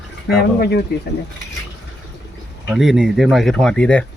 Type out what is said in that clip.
แม่มันบ่อยู่ติซั่นเด้ พอลี่นี่เด็กน้อยคือฮอดดีเด้